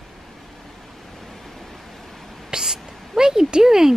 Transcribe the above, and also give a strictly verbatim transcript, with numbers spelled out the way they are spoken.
Psst, what are you doing?